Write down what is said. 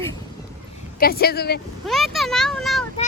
કશે સુબે? હવે તો નાવું નાવું.